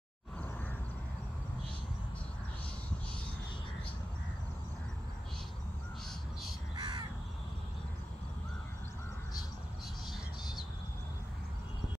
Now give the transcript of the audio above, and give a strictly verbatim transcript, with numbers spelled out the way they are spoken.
(no speech)